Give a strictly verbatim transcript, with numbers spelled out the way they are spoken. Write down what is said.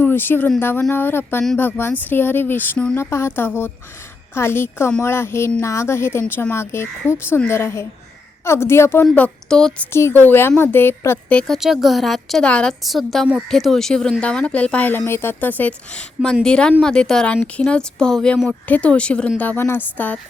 तुळशी वृंदावनावर आपण भगवान श्रीहरी विष्णूंना पाहत आहोत. खाली कमळ आहे, नाग आहे त्यांच्या मागे, खूप सुंदर आहे. अगदी आपण बघतोच की गोव्यामध्ये प्रत्येकाच्या घराच्या दारात सुद्धा मोठे तुळशी वृंदावन आपल्याला पाहायला मिळतात. तसेच मंदिरांमध्ये तर आणखीनच भव्य मोठे तुळशी वृंदावन असतात.